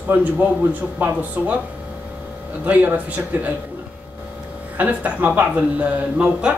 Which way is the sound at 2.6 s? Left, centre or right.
Right.